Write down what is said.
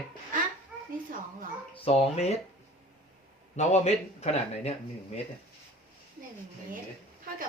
อ่ะ นี่สองเหรอ 2 เมตร น้องว่าเมตรขนาดไหนเนี่ย1 เมตรเนี่ย 1 เมตร เท่ากับ